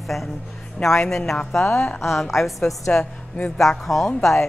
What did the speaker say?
And now I'm in Napa. I was supposed to move back home, but